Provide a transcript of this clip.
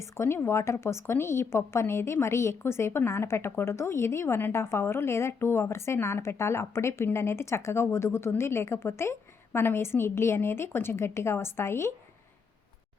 వేసుకొని వాటర్ పోసుకొని ఈ పప్పు అనేది మరీ ఎక్కువసేపు నానపెట్టకూడదు. ఇది 1.5 అవర్ లేదా 2 అవర్సే నానపెట్టాలి. అప్పుడే పిండి అనేది చక్కగా ఒదుగుతుంది. లేకపోతే మనం వేసిన ఇడ్లీ అనేది కొంచెం గట్టిగా వస్తాయి.